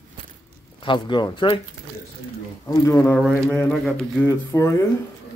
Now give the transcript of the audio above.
How's it going, Trey? Yes, how you doing? I'm doing all right, man. I got the goods for you.